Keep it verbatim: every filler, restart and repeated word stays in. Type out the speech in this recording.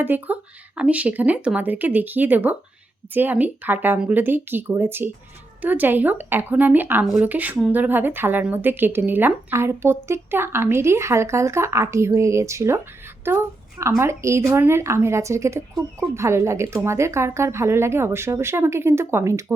দেখো, আমি সেখানে তোমাদেরকে দেখিয়ে দেব যে আমি ফাটা আমগুলো দিয়ে কী করেছি। তো যাই হোক, এখন আমি আমগুলোকে সুন্দরভাবে থালার মধ্যে কেটে নিলাম। আর প্রত্যেকটা আমেরই হালকা হালকা আটি হয়ে গেছিলো। তো আমার এই ধরনের আমের আচার খেতে খুব খুব ভালো লাগে। তোমাদের কার কার ভালো লাগে অবশ্যই অবশ্যই আমাকে কিন্তু কমেন্ট।